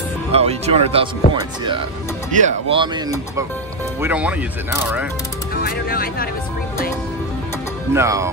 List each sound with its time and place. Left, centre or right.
0.3 s speech: right; by 4.5 s centre
5.6 s speech: left
7.9 s speech: centre